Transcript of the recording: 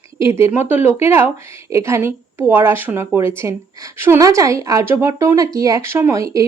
এদের মতো লোকেরাও এখানে পড়াশোনা করেছেন। শোনা যায় আর্যভট্টও নাকি একসময় এই